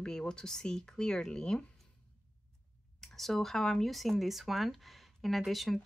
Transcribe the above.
Be able to see clearly. So how I'm using this one, in addition